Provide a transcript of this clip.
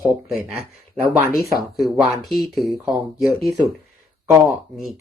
ครบเลยนะ แล้ววาฬที่ 2 คือวาฬที่ถือครองเยอะที่สุด ก็มี